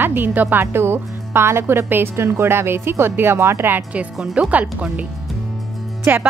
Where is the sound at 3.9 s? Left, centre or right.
Centre.